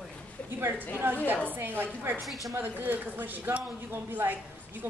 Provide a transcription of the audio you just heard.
You better, you got the saying like, you better treat your mother good, because when she gone, you gonna be like, you gonna.